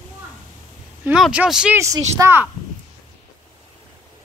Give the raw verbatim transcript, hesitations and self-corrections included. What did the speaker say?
No, Joe, seriously, stop.